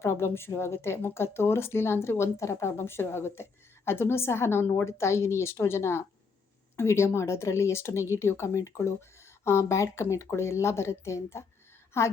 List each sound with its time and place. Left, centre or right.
0.0 s speech: left